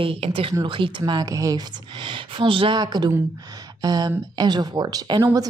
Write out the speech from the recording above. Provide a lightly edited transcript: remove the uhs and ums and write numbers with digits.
en technologie te maken heeft, van zaken doen enzovoorts. En om het